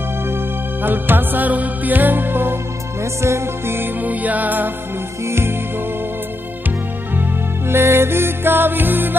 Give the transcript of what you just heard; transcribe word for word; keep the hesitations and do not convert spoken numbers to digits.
Al pasar un tiempo me sentí muy afligido. Le di cabida.